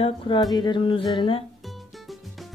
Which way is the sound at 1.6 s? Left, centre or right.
Centre.